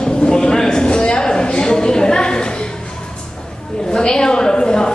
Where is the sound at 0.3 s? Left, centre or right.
Centre.